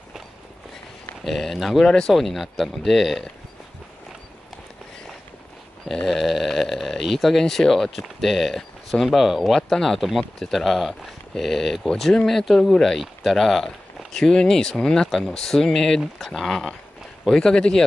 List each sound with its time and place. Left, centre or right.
1.2 s speech: centre
1.9 s speech: centre
2.1 s speech: centre
6.0 s speech: centre
9.0 s speech: centre